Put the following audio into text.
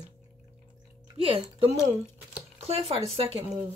Yeah, the moon. Clarify the second moon.